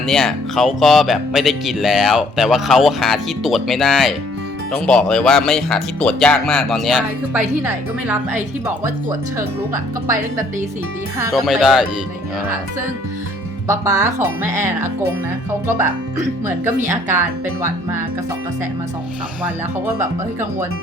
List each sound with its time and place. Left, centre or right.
0.0 s speech: centre
11.2 s speech: centre
13.7 s speech: centre
16.5 s speech: centre
19.4 s speech: centre